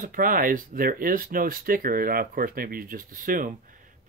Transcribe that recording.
Surprise, there is no sticker. Now, of course, maybe you just assume.